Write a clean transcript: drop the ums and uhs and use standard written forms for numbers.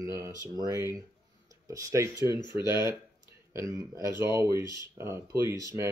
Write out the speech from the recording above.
Some rain. But stay tuned for that. And as always, please smash.